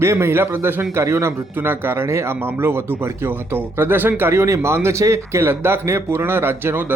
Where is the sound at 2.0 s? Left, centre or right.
Right.